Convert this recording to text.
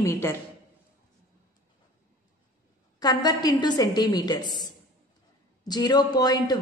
Meter. Convert into centimeters. 0.